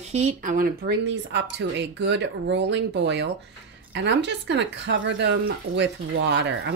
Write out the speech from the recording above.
Heat, I want to bring these up to a good rolling boil, and I'm just going to cover them with water. I